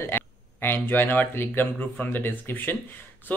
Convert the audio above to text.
and join our Telegram group from the description. So